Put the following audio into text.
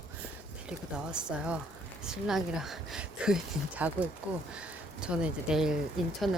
데리고 나왔어요. 신랑이랑 교인님 자고 있고 저는 이제 내일 인천을.